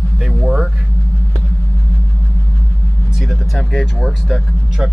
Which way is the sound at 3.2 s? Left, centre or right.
Centre.